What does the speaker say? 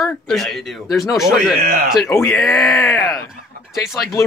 Yeah, you do. There's no sugar. Oh, yeah. Oh, yeah. Tastes like blue.